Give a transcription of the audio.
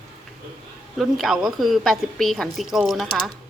รุ่นเก่าก็คือ 80 ปีขันติโกนะคะ